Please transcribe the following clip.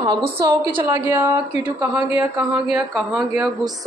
हाँ, गुस्सा होके चला गया। क्यूटू कहाँ गया, कहाँ गया, कहाँ गया गुस्सा।